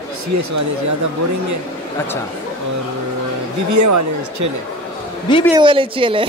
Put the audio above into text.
CS वाले ज़्यादा boring है। अच्छा। और BBA वाले चिल है। BBA वाले चिल है।